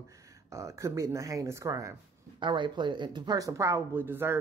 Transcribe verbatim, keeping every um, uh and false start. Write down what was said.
uh, committing a heinous crime. All right, player. The person probably deserves.